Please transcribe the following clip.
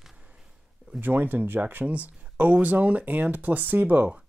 Joint injections, ozone and placebo.